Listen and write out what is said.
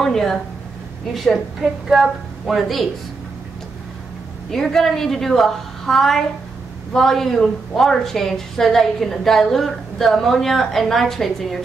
Ammonia, you should pick up one of these. You're going to need to do a high volume water change so that you can dilute the ammonia and nitrates in your